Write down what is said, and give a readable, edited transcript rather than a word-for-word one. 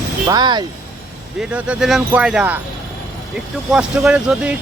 ভাই ভিডিওতে দিলেন কয়টা, একটু কষ্ট করে যদি।